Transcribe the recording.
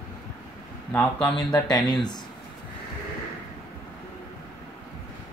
Now come in the tannins.